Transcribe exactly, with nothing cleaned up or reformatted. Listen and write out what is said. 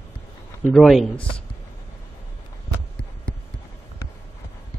Drawings.